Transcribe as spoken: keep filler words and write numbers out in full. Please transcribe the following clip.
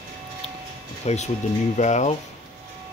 Replaced with the new valve.